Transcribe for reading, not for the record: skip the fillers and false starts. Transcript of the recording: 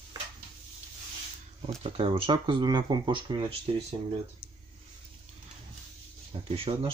Вот такая вот шапка с двумя помпошками на 4-7 лет. Так, еще одна.